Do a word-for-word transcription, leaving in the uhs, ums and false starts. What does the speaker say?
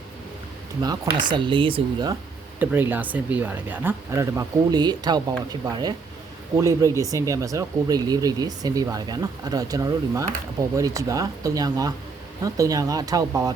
ဒီမှာရှစ်ဆယ့်လေးဆိုပြီးတော့တ break လာဆင်းပေးပါတယ်ဗျာနော်အဲ့တော့ဒီမှာကိုးလေးအထောက်ပါဝါဖြစ်ပါတယ်ကိုးလေး break တွေဆင်းပြမယ်ဆိုတော့ကိုး break လေး break တွေဆင်းပေးပါတယ်ဗျာနော်အဲ့တော့ကျွန်တော်တို့ဒီမှာအပေါ်ပွဲတွေကြည့်ပါသုံးရာ့ငါးနော်သုံးရာ့ငါးအထောက်ပါဝါ။